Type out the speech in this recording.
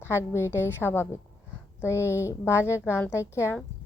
থাকবে, এটাই স্বাভাবিক। তো এই বাজে ঘ্রাণ থেকে।